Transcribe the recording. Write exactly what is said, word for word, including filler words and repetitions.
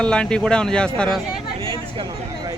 లాంటివి కూడా ఏమైనా చేస్తారా?